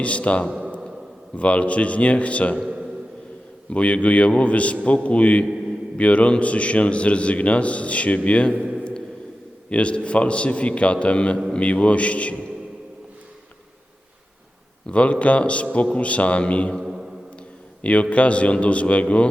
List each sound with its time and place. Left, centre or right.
0.0 s a man's voice: left
2.6 s a sound: centre
3.7 s a man's voice: left
9.6 s a man's voice: left
14.8 s a man's voice: left
16.8 s mantra: centre
17.8 s a man's voice: left